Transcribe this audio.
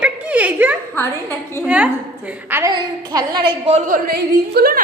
কি এই যে হাড়ি নাকি? হ্যাঁ? আরে ওই খেলনার এই গোল গোল এই রিংগুলো না।